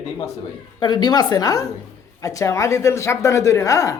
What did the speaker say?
ডিম আছে ভাই। একটা ডিম আছে না? আচ্ছা, মাঝে তেল সাবধানে ধরে না।